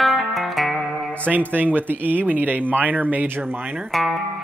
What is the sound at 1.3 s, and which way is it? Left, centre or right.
Speech, right.